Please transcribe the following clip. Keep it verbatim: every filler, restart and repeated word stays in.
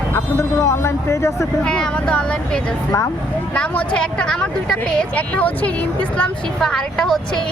আপনাদের কোনো online page আছে? হ্যাঁ, আমাদের অনলাইন পেজ আছে। নাম? নাম হচ্ছে একটা, আমার দুইটা পেজ, একটা হচ্ছে রিন্তি ইসলাম শিফা, আরেকটা হচ্ছে।